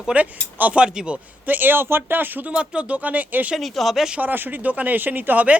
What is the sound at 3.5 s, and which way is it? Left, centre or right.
Speech, centre.